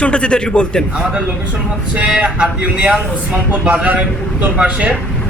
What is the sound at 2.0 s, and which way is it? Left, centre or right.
A man's voice, right.